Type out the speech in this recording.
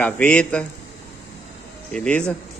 Gaveta, beleza?